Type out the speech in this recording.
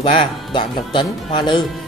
3 đoạn Lộc Tấn, Hoa Lư.